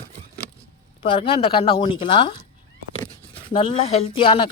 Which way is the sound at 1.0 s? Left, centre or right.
Left.